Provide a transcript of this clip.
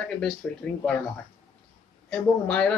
তাকে breast filtering করানো হয়। এবং মায়েরা।